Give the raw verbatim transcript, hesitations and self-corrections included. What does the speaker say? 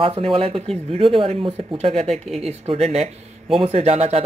खास होने वाला है क्योंकि इस वीडियो के बारे में मुझसे पूछा गया था कि एक स्टूडेंट है वो मुझसे जानना चाहता।